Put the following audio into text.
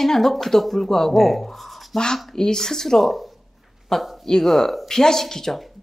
해놔놓고도 불구하고 막 이 스스로 막 이거 비하시키죠.